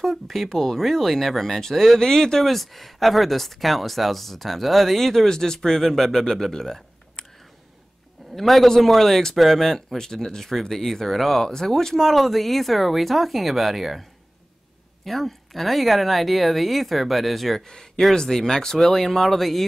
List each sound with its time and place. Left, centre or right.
0.0 s speech: centre
8.4 s speech: centre
15.0 s speech: centre
17.6 s speech: centre